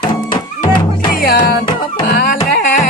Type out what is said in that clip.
Siya no pha le.